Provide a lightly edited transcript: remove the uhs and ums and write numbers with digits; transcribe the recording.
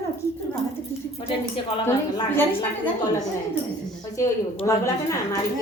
কি করে বানাতে কি কি ওটা নিচে কলা লাকড়ির কলা দেয়। হচ্ছে ওই গোলা গোলাকে না নারকেল।